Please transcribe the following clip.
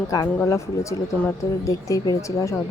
কান গলা ফুলেছিল, তোমরা তো দেখতেই পেরেছিলে। শর্ট।